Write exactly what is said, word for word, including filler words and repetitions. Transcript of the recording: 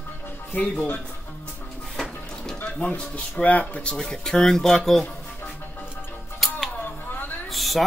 cable amongst the scrap. It's like a turnbuckle.